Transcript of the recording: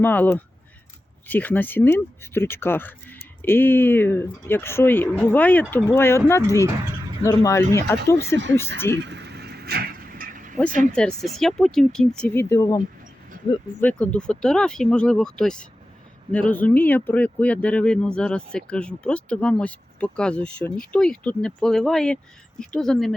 Мало цих насінин в стручках. І якщо буває, то буває одна-дві нормальні, а то все пусті. Ось вам церцис. Я потім в кінці відео вам викладу фотографії, можливо, хтось не розуміє, про яку я деревину зараз це кажу. Просто вам ось показую, що ніхто їх тут не поливає, ніхто за ними.